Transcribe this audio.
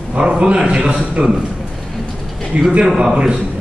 바로 그날 제가 썼던 이것대로 가버렸습니다.